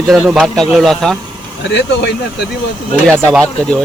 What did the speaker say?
मित्रांनो, भात टाकलेलो असा. अरे तो वहिना कधी बघूया आता भात कधी होईल.